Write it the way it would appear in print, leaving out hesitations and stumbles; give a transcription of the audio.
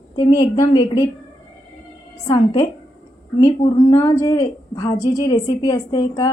ते मी एकदम वेगळी सांगते. मी पूर्ण जे भाजीची रेसिपी असते का.